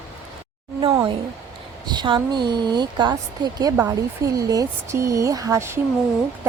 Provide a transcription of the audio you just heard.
9, স্বামী কাজ থেকে বাড়ি ফিরলে স্ত্রী হাসি মুখ।